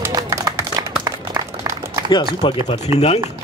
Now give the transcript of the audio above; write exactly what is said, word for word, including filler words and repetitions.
Ja, super, Gebhard, vielen Dank.